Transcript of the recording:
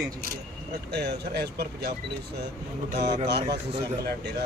Sir, as per Punjab Police, the car was assembled at Dera.